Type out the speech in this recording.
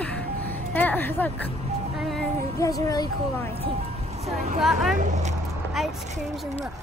Look, and there's a really cool on my teeth. So I got ice creams and look.